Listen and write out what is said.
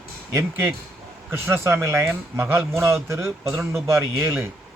MK Krishnasamy line, Mahal 3வது தெரு, 11/7.